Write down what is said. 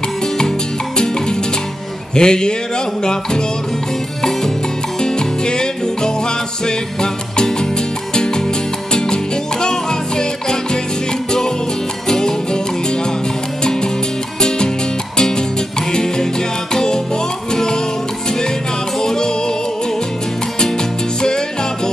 Ella era una flor en una hoja seca, una hoja seca que cimbró como gitana. Y ella como flor se enamoró, se enamoró.